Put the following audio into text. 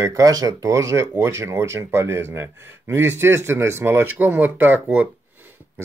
Каша тоже очень-очень полезная. Ну, естественно, с молочком вот так вот.